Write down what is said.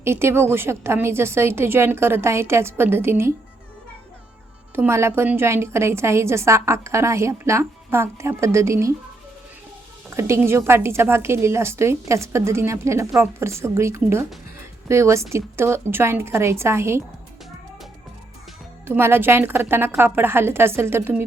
इथे बघू शकता, मी जसं इथे जॉईन करत आहे त्याच पद्धतीने तुम्हाला पण जॉईन करायचं आहे. जसा आकार आहे आपला भाग त्या पद्धतीने कटिंग जो पाठीचा भाग केलेला असतोय त्याच पद्धतीने आपल्याला प्रॉपर सगळीकडं व्यवस्थित जॉईंट करायचं आहे. तुम्हाला जॉईंट करताना कापड हलत असेल तर तुम्ही